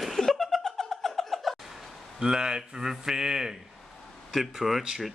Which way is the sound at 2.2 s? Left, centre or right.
Centre.